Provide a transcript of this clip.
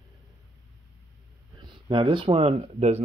Now this one does